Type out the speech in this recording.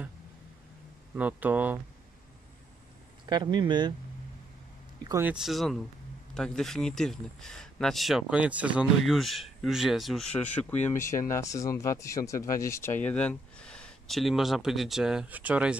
No to karmimy i koniec sezonu. Tak definitywny. Znaczy koniec sezonu już jest, już szykujemy się na sezon 2021, czyli można powiedzieć, że wczoraj.